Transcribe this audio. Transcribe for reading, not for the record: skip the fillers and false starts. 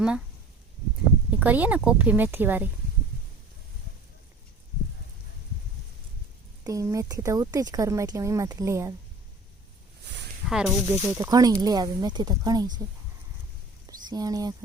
એ કરીએ ને કોફી મેથી વાળી, તે મેથી તો ઉતી જ ઘરમાં, એટલે હું એમાંથી લઈ આવે. સારું ઉગે જાય તો ઘણી લઈ આવે, મેથી તો ઘણી છે. શિયાળી.